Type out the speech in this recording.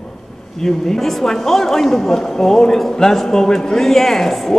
You mean? This one, all on the book. All plus poetry? Yes.